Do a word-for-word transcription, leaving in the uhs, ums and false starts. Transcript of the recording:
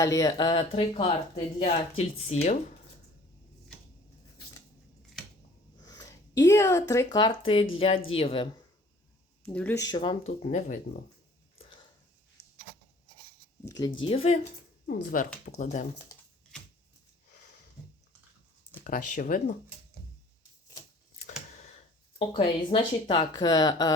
Далі е, три карти для тільців. І три карти для діви. Дивлюсь, що вам тут не видно. Для діви, ну, зверху покладемо. Краще видно. Окей, значить так.